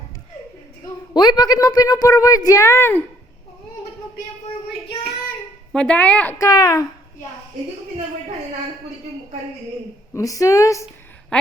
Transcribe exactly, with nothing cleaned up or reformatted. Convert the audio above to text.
Let's go. Uy, bakit mo pino-forward yan? Oo, ba't mo pina-forward yan? Madaya ka. Yeah. Hindi ko pinaforward, hinahanap ko ulit yung mukha ni Winwin. Misus.